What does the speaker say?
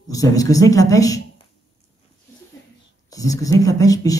Vous savez ce que c'est que la pêche? Tu sais ce que c'est que la pêche? Pêcher?